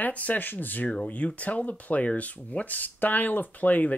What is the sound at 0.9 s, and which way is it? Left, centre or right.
Speech, left.